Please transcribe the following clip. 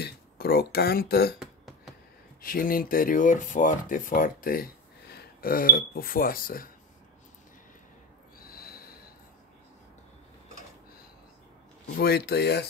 Crocantă și în interior foarte, foarte pufoasă. Voi tăia.